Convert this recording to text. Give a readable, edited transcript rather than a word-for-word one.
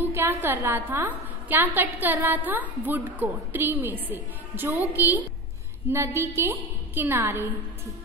क्या कर रहा था, क्या कट कर रहा था? वुड को ट्री में से, जो कि नदी के किनारे थी।